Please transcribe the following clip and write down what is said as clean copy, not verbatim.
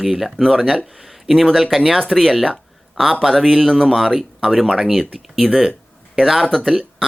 എന്ന് പറഞ്ഞാൽ ഇനി മുതൽ കന്യാസ്ത്രീയല്ല, ആ പദവിയിൽ നിന്ന് മാറി അവർ മടങ്ങിയെത്തി. ഇത് യഥാർത്ഥത്തിൽ.